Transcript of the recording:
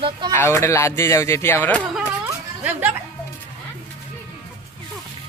ଆଉ ଗୋଟେ ଲାଜେଇ ଯାଉଛି ଏଠି ଆମର।